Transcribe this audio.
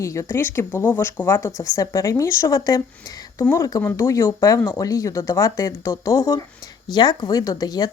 Трішки було важкувато це все перемішувати, тому рекомендую певну олію додавати до того, як ви додаєте.